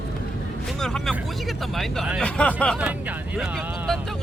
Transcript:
오늘 한 명 꼬시겠단 마인드 아니야? 하는 게 아니라. 왜 이렇게 꽃단장을.